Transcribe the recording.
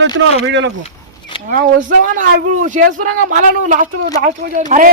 వచ్చినావు వీడియోలకు? వస్తావా నా? ఇప్పుడు చేస్తున్నాగా మళ్ళా నువ్వు లాస్ట్ లాస్ట్. అరే.